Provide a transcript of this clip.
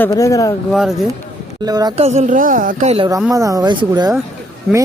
பிரயாகராஜுக்கு வாரது. இல்லை ஒரு அக்கா சொல்கிற, அக்கா இல்லை ஒரு அம்மா தான் வயசு கூட. மே.